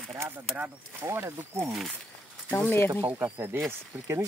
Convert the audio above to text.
Braba, braba, fora do comum. Então mesmo. Topar um café desse, porque no